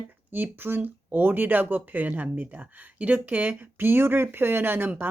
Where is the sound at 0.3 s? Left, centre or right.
Right.